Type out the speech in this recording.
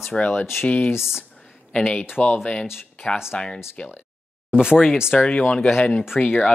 Mozzarella cheese, and a 12-inch cast iron skillet. Before you get started, you want to go ahead and preheat your